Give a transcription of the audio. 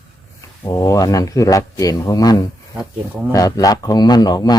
โอ้อันนั้นคือหลักเกณฑ์ของมัน หลักเกณฑ์ของมัน ถ้าหลักของมันออกมา